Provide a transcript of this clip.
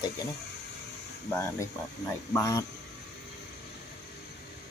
តិចណាបាទនេះបាទផ្នែកបាត។